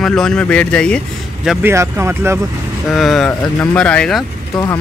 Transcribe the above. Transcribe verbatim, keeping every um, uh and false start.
Launch में बैठ जाइए, जब भी आपका मतलब नंबर आएगा तो हम।